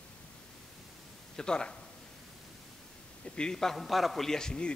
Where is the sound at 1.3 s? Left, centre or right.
Centre.